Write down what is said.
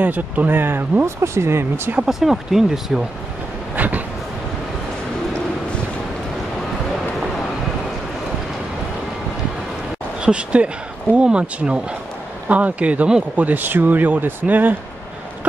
ちょっとね、もう少しね、道幅狭くていいんですよ。そして大町のアーケードもここで終了ですね。